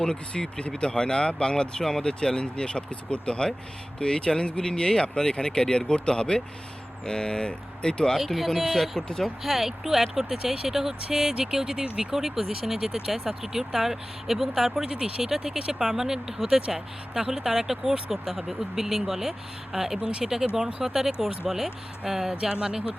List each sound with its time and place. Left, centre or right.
0.0 s speech: left
8.2 s speech: centre
9.0 s speech: centre
9.4 s speech: centre
14.8 s speech: right
15.2 s speech: centre
20.0 s speech: right
20.2 s speech: centre